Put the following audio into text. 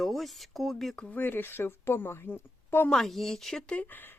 Ось кубік вирішив помагічити.